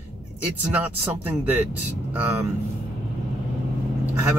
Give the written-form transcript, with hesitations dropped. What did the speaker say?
It's not something that I haven't.